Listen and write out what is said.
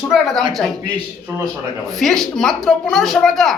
ছোট একটা দাম চাই। পিস 1600 টাকা ভাই। ফিক্সড মাত্র 1500 টাকা।